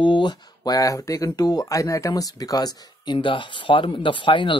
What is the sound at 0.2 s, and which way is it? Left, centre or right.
Speech, left.